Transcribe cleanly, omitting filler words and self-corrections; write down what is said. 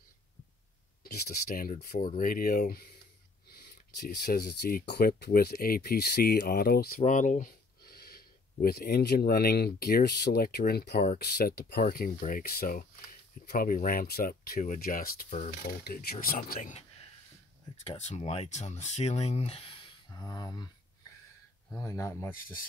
Just a standard Ford radio. See, it says it's equipped with APC Autothrottle. With engine running, gear selector in park, set the parking brake, so it probably ramps up to adjust for voltage or something. It's got some lights on the ceiling. Really not much to see.